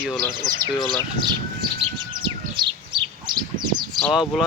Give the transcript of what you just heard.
Yiyorlar, otluyorlar. Hava bulan.